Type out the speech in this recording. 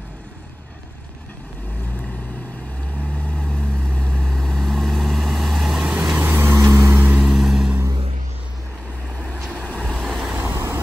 (no speech)